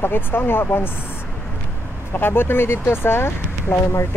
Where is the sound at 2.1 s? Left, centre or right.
Left.